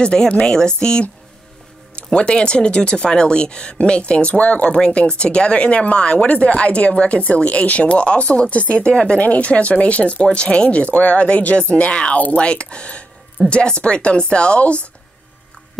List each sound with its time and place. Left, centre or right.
0.0 s speech: centre